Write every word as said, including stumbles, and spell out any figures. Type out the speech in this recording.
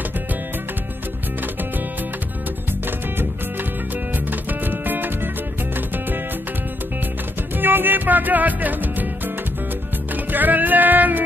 Ñoo ngi bëgg a dem mu jaral leen.